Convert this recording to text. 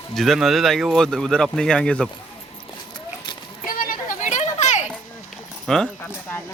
जिधर नजर आएंगे वो उधर अपने के आएंगे सब. हाँ.